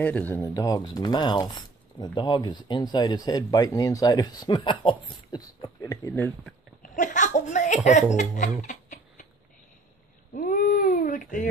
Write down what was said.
Head is in the dog's mouth. The dog is inside his head, biting the inside of his mouth. It's in his Oh, man. Oh. Ooh, look at the